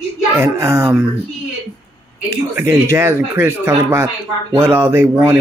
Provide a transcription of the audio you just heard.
And I guess Jazz and Chris talking about what all they wanted.